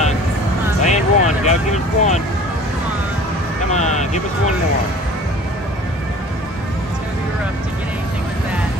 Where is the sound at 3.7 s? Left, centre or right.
Left.